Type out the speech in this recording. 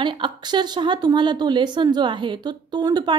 आणि अक्षरशः तुम्हाला तो लेसन जो आहे तो तोंडपाठ.